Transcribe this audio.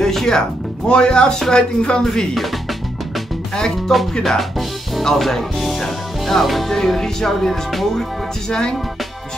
Dus ja, mooie afsluiting van de video. Echt top gedaan. Al zeg ik het zelf. Nou, in theorie zou dit dus mogelijk moeten zijn.